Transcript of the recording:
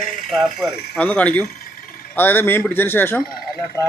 Trap പറയും. അതൊന്ന് കാണിക്കൂ. അതായത് മീൻ പിടിച്ചതിന് ശേഷം. അല്ല.